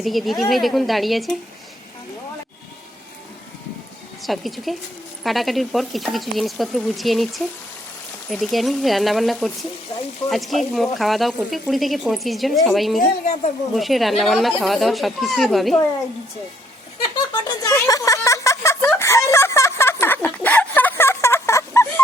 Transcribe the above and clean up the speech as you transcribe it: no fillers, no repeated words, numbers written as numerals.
এদিকে দিদিভাই দেখুন দাঁড়িয়ে আছে। সব কিছুকে কাটাকাটির পর কিছু কিছু জিনিসপত্র গুছিয়ে নিচ্ছে। এদিকে আমি রান্নাবান্না করছি। আজকে মোট খাওয়া দাওয়া করতে 20 থেকে 25 জন সবাই মিলে বসে রান্নাবান্না খাওয়া দাওয়া সব কিছুই হবে।